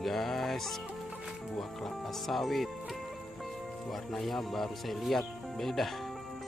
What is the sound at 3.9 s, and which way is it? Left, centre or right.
Speech, centre.